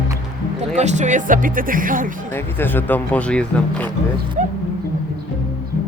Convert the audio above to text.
Ten kościół jest zabity dechami. No ja widzę, że Dom Boży jest zamknięty.